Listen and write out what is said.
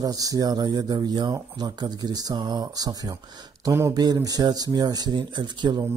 السيارة يدوية، la carte grise تاعها صافية. طوموبيل مشات 120 ألف كيلومتر.